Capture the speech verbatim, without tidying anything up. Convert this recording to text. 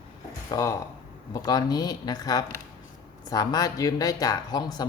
ก็อุปกรณ์นี้นะครับ สามารถยืมได้จากห้องส